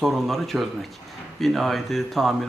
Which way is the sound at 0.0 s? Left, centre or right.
Centre.